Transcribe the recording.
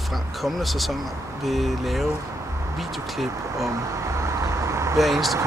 Kommende sæsoner vil lave videoklip om hver eneste.